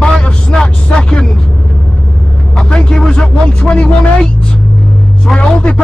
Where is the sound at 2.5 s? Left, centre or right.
Centre.